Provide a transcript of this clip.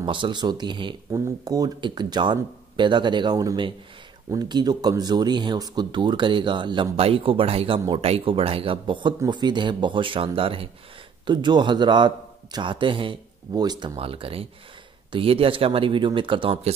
Muscles होती हैं उनको एक जान पैदा करेगा, उनमें उनकी जो कमज़ोरी है उसको दूर करेगा, लंबाई को बढ़ाएगा, मोटाई को बढ़ाएगा। बहुत मुफीद है, बहुत शानदार है। तो जो हज़रात चाहते हैं वो इस्तेमाल करें। तो ये थी आज का हमारी वीडियो। उम्मीद करता हूँ आपके।